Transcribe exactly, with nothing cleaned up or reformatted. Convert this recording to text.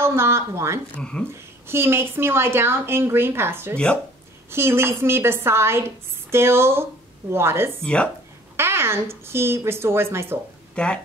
Not want. Mm-hmm. He makes me lie down in green pastures. Yep. He leads me beside still waters. Yep. And he restores my soul. That